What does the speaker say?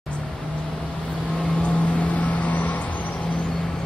(no speech)